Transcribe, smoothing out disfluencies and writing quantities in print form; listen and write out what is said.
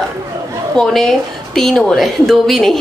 2:45 हो रहे हैं, 2 भी नहीं।